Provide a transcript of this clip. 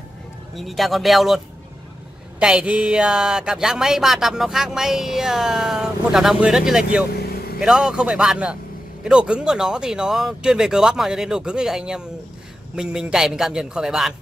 Nhìn y chang con beo luôn. Chạy thì cảm giác máy 300 nó khác máy 150 rất là nhiều. Cái đó không phải bàn nữa. Cái độ cứng của nó thì nó chuyên về cơ bắp mà, cho nên độ cứng thì anh em mình chạy mình cảm nhận khỏi phải bàn.